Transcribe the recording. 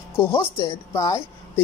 Co-hosted by the